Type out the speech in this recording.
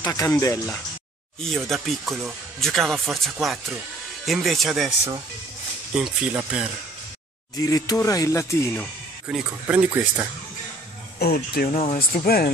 Candela. Io da piccolo giocavo a Forza 4 e invece adesso in fila per addirittura il latino. Nico, prendi questa. Oddio, no, è stupendo.